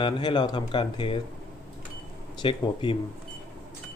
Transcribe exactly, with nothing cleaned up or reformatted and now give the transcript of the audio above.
นั้นให้เราทำการ test เช็คหัวพิมพ์